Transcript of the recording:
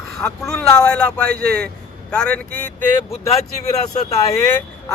हाकलून लावायला पाहिजे, कारण की ते बुद्धाची विरासत आहे.